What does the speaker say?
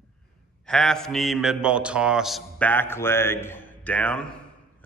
Half knee med ball toss, back leg down.